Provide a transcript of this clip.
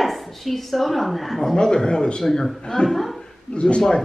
Yes, she sewed on that. My mother had a Singer. Uh-huh. Just like